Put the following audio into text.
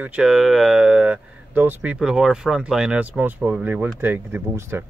Future, those people who are frontliners most probably will take the booster.